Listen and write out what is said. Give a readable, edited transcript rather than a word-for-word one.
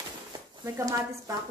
May kamatis pa ako.